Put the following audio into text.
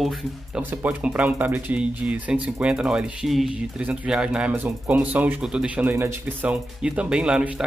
Então você pode comprar um tablet de 150 na OLX, de R$ 300 na Amazon, como são os que eu estou deixando aí na descrição e também lá no Instagram.